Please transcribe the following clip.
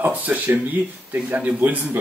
Aus der Chemie, denkt an den Bunsenbrenner.